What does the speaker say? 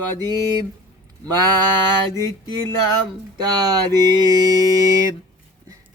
রাজিম। মা দিছিলাম তারে।